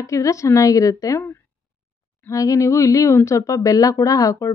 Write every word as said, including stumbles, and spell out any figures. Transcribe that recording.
ಹಾಕಿದರೆ ಚೆನ್ನಾಗಿರುತ್ತೆ. ಹಾಗೆ ನೀವು ಇಲ್ಲಿ ಒಂದು ಸ್ವಲ್ಪ ಬೆಲ್ಲ ಕೂಡ ಹಾಕ್ಕೊಳ್ಬೋದು.